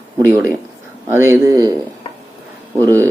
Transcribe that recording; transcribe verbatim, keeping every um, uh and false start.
முடிவடையும். அதே இது ஒரு.